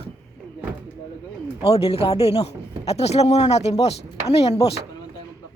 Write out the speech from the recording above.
Oh, delikado eh, no? Atras lang muna natin, boss. Ano yan, boss?